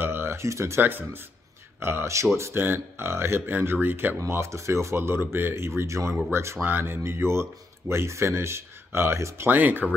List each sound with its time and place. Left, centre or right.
0.0 s a sound: right
0.8 s speech: right
4.3 s speech: right
9.5 s speech: right